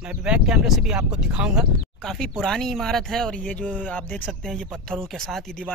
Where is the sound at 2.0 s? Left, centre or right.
Centre.